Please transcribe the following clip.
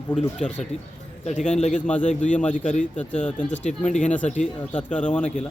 पुढील उपचारासाठी. त्या ठिकाणी लगेच माझा एक दुय्यम अधिकारी त्यांचं स्टेटमेंट घेण्यासाठी तात्काळ रवाना केला.